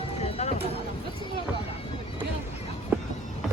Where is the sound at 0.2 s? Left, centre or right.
Left.